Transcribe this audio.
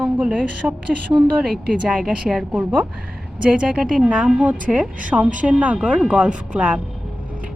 মঙ্গলের সবচেয়ে সুন্দর একটি জায়গা শেয়ার করব, যে জায়গাটির নাম হচ্ছে শমশেরনগর গলফ ক্লাব।